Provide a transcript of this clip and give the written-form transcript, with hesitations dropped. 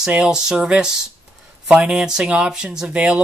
Sales service, financing options available.